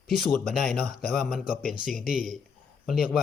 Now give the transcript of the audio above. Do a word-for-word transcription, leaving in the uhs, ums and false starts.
พิสูจน์มาได้เนาะแต่ว่ามันก็เป็นสิ่งที่มันเรียกว่า